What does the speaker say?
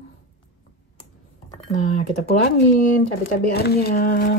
Nah, kita pulangin cabai-cabeannya.